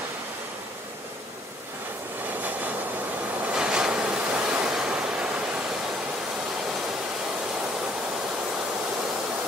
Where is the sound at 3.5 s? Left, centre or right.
Centre.